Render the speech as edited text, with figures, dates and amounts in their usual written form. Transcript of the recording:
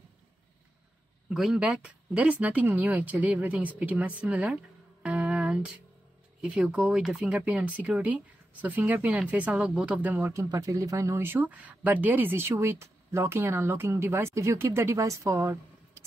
Going back, there is nothing new actually, everything is pretty much similar. And if you go with the fingerprint and security, so fingerprint and face unlock, both of them working perfectly fine, no issue. But there is issue with locking and unlocking device. If you keep the device for